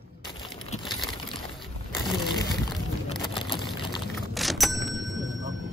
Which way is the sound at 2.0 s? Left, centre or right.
Centre.